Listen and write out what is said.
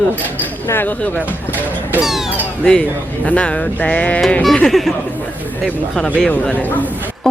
หน้าก็คือแบบ นี่หน้าแดง เต็มคาราเบลกันเลย